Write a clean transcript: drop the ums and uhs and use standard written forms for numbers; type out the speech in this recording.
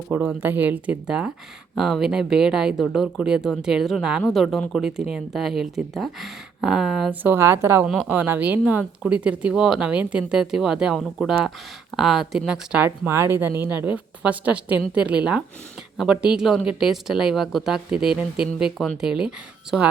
ಕೊಡು ಅಂತ ಹೇಳ್ತಿದ್ದ. ವಿನಯ್ ಬೇಡ, ಇದು ದೊಡ್ಡವ್ರು ಕುಡಿಯೋದು ಅಂತ ಹೇಳಿದ್ರು. ನಾನು ದೊಡ್ಡವ್ನು ಕುಡಿತೀನಿ ಅಂತ ಹೇಳ್ತಿದ್ದ. ಸೊ ಆ ಥರ ಅವನು ನಾವೇನು ಕುಡಿತಿರ್ತೀವೋ, ನಾವೇನು ತಿಂತಿರ್ತೀವೋ ಅದೇ ಅವನು ಕೂಡ ತಿನ್ನೋಕ್ಕೆ ಸ್ಟಾರ್ಟ್ ಮಾಡಿದ್ದಾನೆ ಈ ನಡುವೆ. ಫಸ್ಟ್ ಅಷ್ಟು ತಿಂತಿರಲಿಲ್ಲ, ಬಟ್ ಈಗಲೂ ಅವನಿಗೆ ಟೇಸ್ಟೆಲ್ಲ ಇವಾಗ ಗೊತ್ತಾಗ್ತಿದೆ ಏನೇನು ತಿನ್ನಬೇಕು ಅಂಥೇಳಿ. ಸೊ.